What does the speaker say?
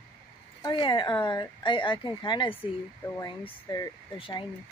Oh yeah, I can kind of see the wings. They're shiny.